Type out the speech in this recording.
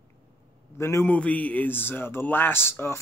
The new movie is the last